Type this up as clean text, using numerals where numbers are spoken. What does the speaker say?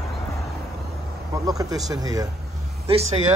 But look at this in here. This here